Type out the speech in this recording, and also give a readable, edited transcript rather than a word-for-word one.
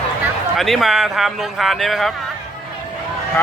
อันนี้มาทำโรงทานใช่ไหมครับ